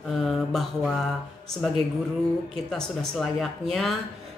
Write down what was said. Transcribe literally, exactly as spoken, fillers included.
Bahwa sebagai guru kita sudah selayaknya.